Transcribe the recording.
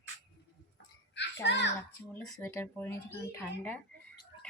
কেমন লাগছে বলে? সোয়েটার পরে নিয়েছি কারণ ঠান্ডা।